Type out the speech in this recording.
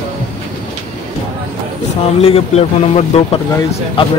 शामली के platform number 2 पर guys अब।